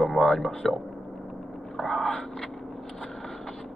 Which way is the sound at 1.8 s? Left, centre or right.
Centre.